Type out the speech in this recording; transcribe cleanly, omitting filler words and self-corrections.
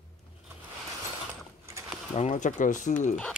然后这个是。